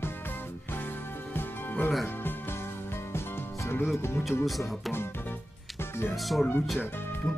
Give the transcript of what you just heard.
Hola, saludo con mucho gusto a Japón y a Solucha.